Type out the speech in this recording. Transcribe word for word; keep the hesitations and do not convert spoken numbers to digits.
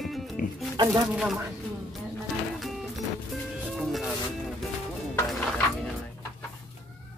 Ang dami naman. Diyos ko, marami. Diyos ko, ang dami-dami na.